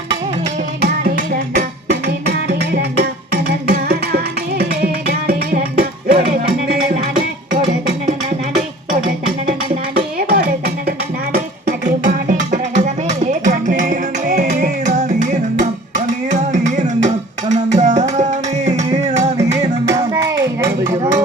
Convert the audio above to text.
நானே நன்னா நன்னே நானே நன்னா நன்னா நானே நானே நன்னா. போடு தன்னன நானே, போடு தன்னன நானே, போடு தன்னன நானே, போடு தன்னன நானே. அடிமானே மரகதமே தன்னே நன்னே. நானே நன்னாம், நானே நானே நன்னாம், நன்னானே நானே நன்னாம். தந்தை.